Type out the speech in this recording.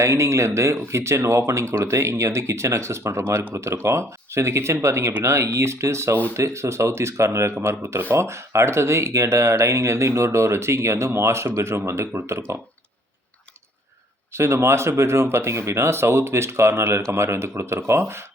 டைனிங்லேருந்து kitchen opening கொடுத்து இங்கே வந்து கிச்சன் அக்சஸ் பண்ணுற மாதிரி கொடுத்துருக்கோம். ஸோ இந்த கிச்சன் பார்த்திங்க அப்படின்னா east, south, so south east corner இருக்க மாதிரி கொடுத்துருக்கோம். அடுத்தது இங்கே டைனிங்லேருந்து இன்னொரு டோர் வச்சு இங்கே வந்து மாஸ்டர் பெட்ரூம் வந்து கொடுத்துருக்கோம். ஸோ இந்த மாஸ்டர் பெட்ரூம் பார்த்திங்க அப்படின்னா சவுத் வெஸ்ட் கார்னரில் இருக்க மாதிரி வந்து கொடுத்துருக்கோம்.